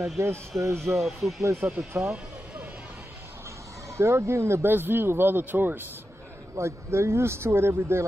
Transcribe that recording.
I guess there's a food place at the top. They're getting the best view of all the tourists. Like, they're used to it every day.